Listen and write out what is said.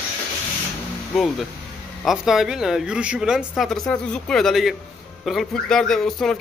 Bo'ldi. Avtomobil yurishi bilan starter сразу uzib qo'yadi. Haligi bir xil pultlarda установка.